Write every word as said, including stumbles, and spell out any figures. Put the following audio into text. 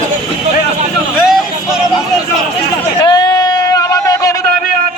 আমাদের কোনো দাবি।